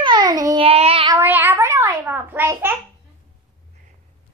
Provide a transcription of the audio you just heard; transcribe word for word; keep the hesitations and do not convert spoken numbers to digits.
Places.